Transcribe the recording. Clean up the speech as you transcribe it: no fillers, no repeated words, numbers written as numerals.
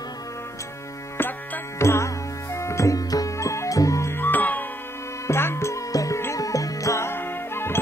Tak tak dha. Din ta. Tak din dha.